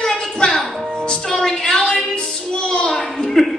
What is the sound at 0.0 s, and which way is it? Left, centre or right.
Music, centre.